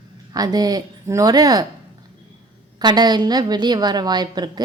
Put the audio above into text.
அது நுர கடாயில் வெளியே வர வாய்ப்பு இருக்குது.